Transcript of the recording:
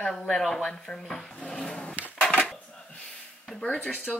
A little one for me. That's not. The birds are still